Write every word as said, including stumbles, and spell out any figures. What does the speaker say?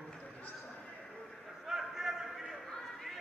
Дагестан.